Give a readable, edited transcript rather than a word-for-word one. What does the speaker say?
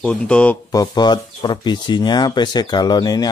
Untuk bobot per bijinya PC galon ini